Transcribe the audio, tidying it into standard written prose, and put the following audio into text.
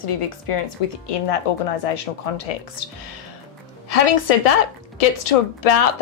Experience within that organisational context. Having said that, gets to about